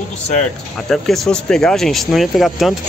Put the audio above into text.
Tudo certo. Até porque se fosse pegar, gente, não ia pegar tanto.